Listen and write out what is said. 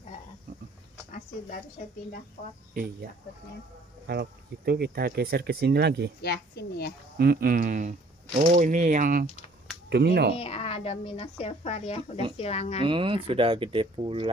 Masih baru saya pindah pot. Iya. Takutnya. Kalau gitu kita geser ke sini lagi. Ya, sini ya. Oh, ini yang domino. Ini domino silver ya, udah silangan. Sudah gede pula.